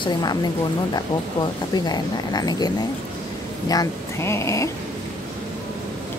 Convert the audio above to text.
Sering maem ning kono ndak apa-apa, tapi nggak enak, enak ning kene. Nyantai.